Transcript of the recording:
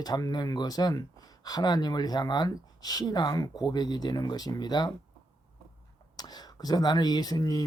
잡는 것은 하나님을 향한 신앙 고백이 되는 것입니다. 그래서 나는 예수님.